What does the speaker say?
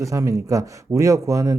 3이니까 우리가 구하는